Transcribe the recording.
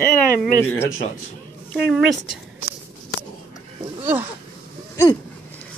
And I missed. Your headshots. I missed. Ugh.